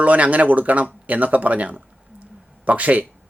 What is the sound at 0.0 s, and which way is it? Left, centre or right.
Speech, right.